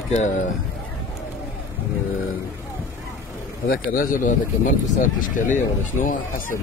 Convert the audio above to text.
هذاك الرجل وهذاك مرته صارت إشكالية ولا شنو حسب.